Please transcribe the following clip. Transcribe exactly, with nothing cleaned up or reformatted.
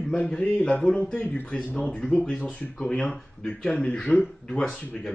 Malgré la volonté du président, du nouveau président sud-coréen de calmer le jeu, doit suivre également.